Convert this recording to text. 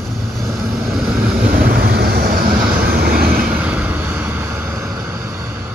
(no speech)